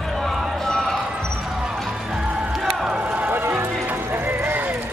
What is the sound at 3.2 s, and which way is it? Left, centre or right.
Music, right.